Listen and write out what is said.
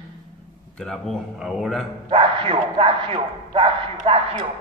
Grabó ahora.